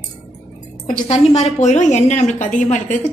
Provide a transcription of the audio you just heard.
கொஞ்சம் தண்ணி மாதிரி போயிடும், எண்ணெய் நம்மளுக்கு அதிகமாக இருக்கிறதுக்கு.